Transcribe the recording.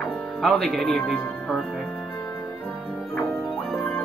I don't think any of these are perfect.